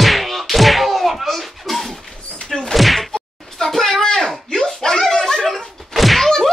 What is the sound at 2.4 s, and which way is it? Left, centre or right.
Slam, centre.